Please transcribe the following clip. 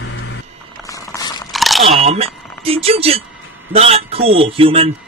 Aw, man, did you just... Not cool, human.